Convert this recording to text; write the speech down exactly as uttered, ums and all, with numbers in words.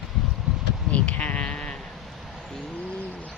นี่ค่ะ นี่